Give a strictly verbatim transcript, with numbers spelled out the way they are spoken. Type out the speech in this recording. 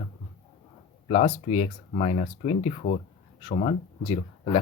plus two x minus twenty four সমান zero. তাহলে।